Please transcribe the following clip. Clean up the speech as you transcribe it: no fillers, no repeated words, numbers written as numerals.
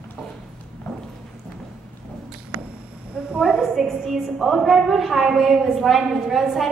Before the 60s, Old Redwood Highway was lined with roadside